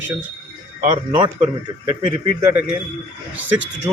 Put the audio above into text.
Are not permitted. Let me repeat that again. 6th June.